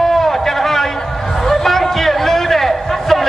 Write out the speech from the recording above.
ចឹងហើយបានជាលឺដែរសំ